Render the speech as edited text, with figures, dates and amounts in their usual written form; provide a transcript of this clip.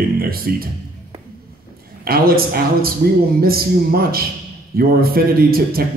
In their seat. Alex, Alex, we will miss you much. Your affinity to